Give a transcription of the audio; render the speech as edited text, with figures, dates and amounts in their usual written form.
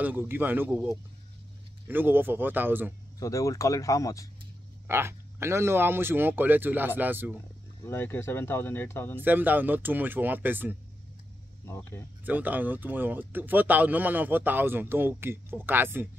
Go give am, e no go work. E no go work for 4,000. So they will collect how much? Ah, I no know how much you wan collect to last last o. Like 7,000, 8,000? 7,000 not too much for one person. Okay. 7,000 not too much. 4,000, normal na 4,000 don okay for casting.